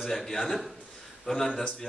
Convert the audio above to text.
Sehr gerne, sondern dass wir